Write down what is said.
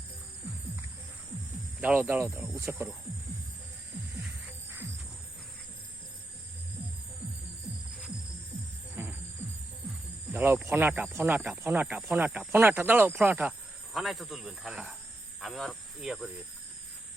দাঁড়াও দাঁড়াও দাঁড়াও, উঁচু করো। দাঁড়াও, ফনাটা ফনাটা ফনাটা ফনাটা ফনাটা, দাঁড়াও ফনাটা। ফনাই তো তুলবেন, থামেন, আমি আর ইয়ে করি।